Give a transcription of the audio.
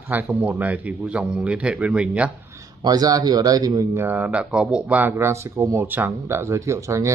201 này thì vui lòng liên hệ bên mình nhé. Ngoài ra thì ở đây thì mình đã có bộ ba Grand Seiko màu trắng đã giới thiệu cho anh em.